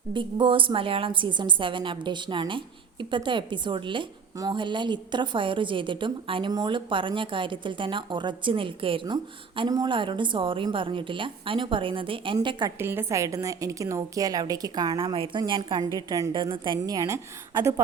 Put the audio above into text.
Big boss Malayalam season 7 അപ്ഡേഷനാണ്. ഇപ്പോഴത്തെ എപ്പിസോഡിൽ മോഹൻലാൽ ഇത്ര ഫയർ ചെയ്തിട്ടും അനുമോൾ പറഞ്ഞ കാര്യത്തിൽ തന്നെ ഉറച്ചു നിൽക്കുകയായിരുന്നു. അനുമോൾ ആരോടും സോറിയും പറഞ്ഞിട്ടില്ല. അനു പറയുന്നത് എന്റെ കട്ടിലിന്റെ സൈഡിൽ നിന്ന് എനിക്ക് നോക്കിയാൽ അവിടേക്ക് കാണാമായിരുന്നു, ഞാൻ കണ്ടിട്ടുണ്ടെന്ന് തന്നെയാണ്. അത്.